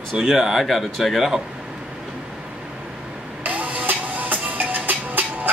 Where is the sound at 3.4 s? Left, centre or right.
Right.